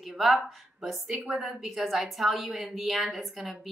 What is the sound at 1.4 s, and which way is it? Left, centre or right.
A woman's voice, centre.